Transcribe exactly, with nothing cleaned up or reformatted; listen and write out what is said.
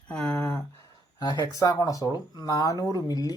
ഹെക്സാകോണസോളും നാനൂറ് മില്ലി.